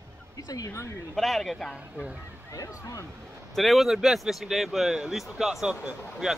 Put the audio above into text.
He said he hungry. But I had a good time. Yeah. It was fun. Today wasn't the best fishing day, but at least we caught something. We got